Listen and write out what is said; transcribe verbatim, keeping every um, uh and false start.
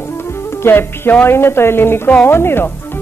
Και ποιο είναι το ελληνικό όνειρο;